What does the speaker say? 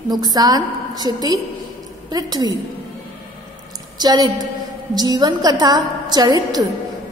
नुकसान, क्षिति, पृथ्वी। चरित, जीवन कथा, चरित्र।